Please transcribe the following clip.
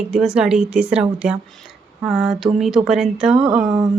एक दिवस गाडी इथेच राहू द्या. तुम्ही तोपर्यंत.